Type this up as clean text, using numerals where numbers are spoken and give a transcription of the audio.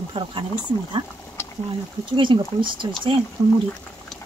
바로 간을 했습니다. 와, 걸쭉해진 거 보이시죠? 이제 국물이.